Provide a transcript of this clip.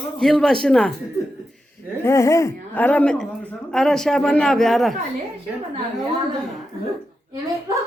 Yılbaşına. He he. Ara, ara Şaban abi ara. Şaban abi ağlama. Emekli.